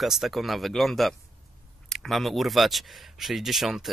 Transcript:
Tak ona wygląda. Mamy urwać 60